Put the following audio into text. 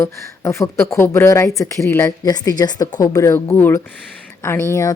फक्त खोबरं राहायचं खिरीला, जास्तीत जास्त खोबरं, गूळ आणि.